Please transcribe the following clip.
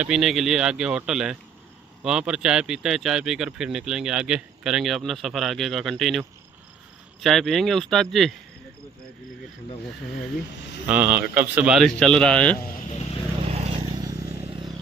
पीने के लिए आगे होटल है, वहाँ पर चाय पीते हैं। चाय पीकर फिर निकलेंगे आगे, करेंगे अपना सफ़र आगे का कंटिन्यू। चाय पियेंगे उस्ताद जी? ठंडा मौसम है अभी। हाँ, कब से बारिश चल रहा है।